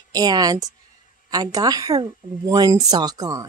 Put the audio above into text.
And I got her one sock on.